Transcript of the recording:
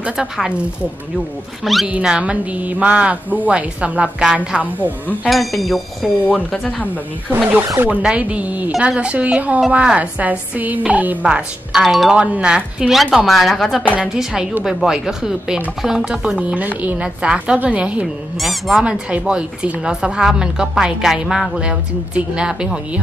ก็จะพันผมอยู่ มันดีนะ มันดีมากด้วยสำหรับการทำผมให้มันเป็นยกโคนก็จะทำแบบนี้ คือมันยกโคนได้ดี น่าจะชื่อยี่ห้อว่า Sassy Me Brush Iron นะ ทีนี้อันต่อมานะก็จะเป็นอันที่ใช้อยู่บ่อยๆ ก็คือเป็นเครื่องเจ้าตัวนี้นั่นเองนะจ๊ะ เจ้าตัวนี้เห็นไหมว่ามันใช้บ่อยจริง แล้วสภาพมันก็ไปไกลมากแล้วจริงๆนะคะ เป็นของยี่